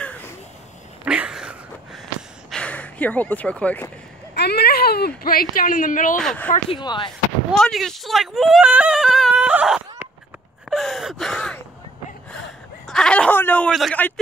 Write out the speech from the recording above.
Here, hold this real quick. I'm gonna have a breakdown in the middle of a parking lot. Logic is just like, whoa! I don't know where the... I